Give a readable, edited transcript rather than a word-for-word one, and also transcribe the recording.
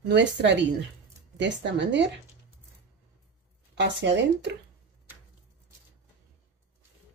nuestra harina. De esta manera, hacia adentro.